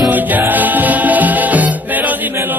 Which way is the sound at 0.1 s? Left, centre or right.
Right.